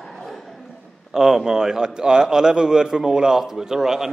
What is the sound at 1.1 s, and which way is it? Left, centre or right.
A man's voice, centre.